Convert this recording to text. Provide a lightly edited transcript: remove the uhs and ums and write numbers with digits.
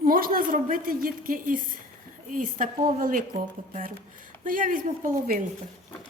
Можна зробити, дітки, із такого великого паперу. Ну, я візьму половинку.